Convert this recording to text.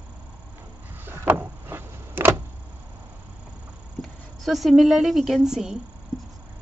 So similarly we can see